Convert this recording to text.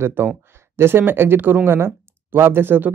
देता हूँ। जैसे मैं एग्जिट करूँगा ना तो आप देख सकते हो।